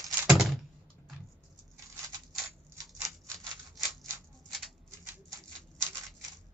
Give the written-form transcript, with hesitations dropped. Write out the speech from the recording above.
(no speech)